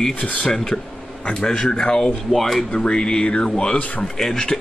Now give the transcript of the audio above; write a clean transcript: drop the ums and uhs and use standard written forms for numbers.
To center. I measured how wide the radiator was from edge to